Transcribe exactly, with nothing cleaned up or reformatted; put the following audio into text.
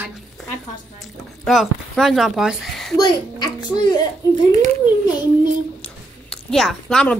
I paused mine. Oh, mine's not paused. Wait, actually, uh, can you rename me? Yeah, Llama.